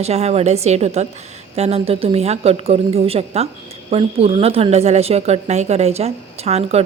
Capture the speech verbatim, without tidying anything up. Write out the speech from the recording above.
अशा ह्या वड्या सेट होतात. त्यानंतर तुम्ही ह्या कट करून घेऊ शकता, पण पूर्ण थंड झाल्याशिवाय कट नाही करायच्या. छान कट.